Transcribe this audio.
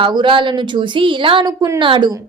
పావురాలను చూసి ఇలా అనుకున్నాడు.